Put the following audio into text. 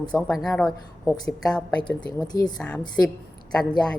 2569 ไปจนถึงวันที่ 30 กันยาย